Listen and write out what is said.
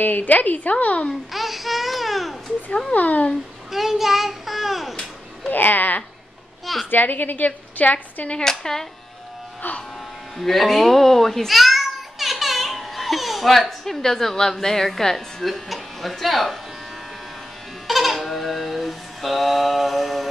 Daddy's home. He's home. And Dad's home. Yeah. Is Daddy gonna give Jaxton a haircut? You ready? Oh, he's... What? Him doesn't love the haircuts. Watch out. Buzz, buzz.